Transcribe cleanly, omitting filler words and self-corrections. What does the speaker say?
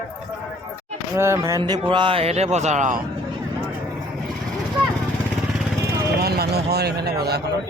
ভেন্দি পূৰা এইটোৱে বজাৰ আৰু। ইমান মানুহ হয় এইখানে বজাৰখনত।